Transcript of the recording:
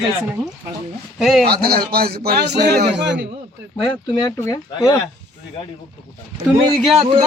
जायचं नाही. ए. आता काय पाणी पाणी. भैया, तुम्ही ऑटो घ्या हो. तुम्ही घ्या.